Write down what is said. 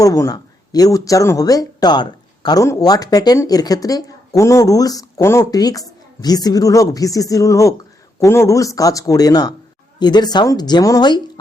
করব না, এর উচ্চারণ হবে টার। কারণ ওয়ার্ড প্যাটার্ন এর ক্ষেত্রে কোনো রুলস, কোনো tricks, VCB rule হোক, ভিসিসি রুল হোক, কোনো রুলস কাজ করে না। এদের সাউন্ড যেমন হয়।